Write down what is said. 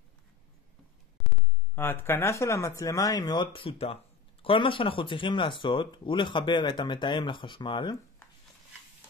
ההתקנה של המצלמה היא מאוד פשוטה. כל מה שאנחנו צריכים לעשות הוא לחבר את המתאם לחשמל.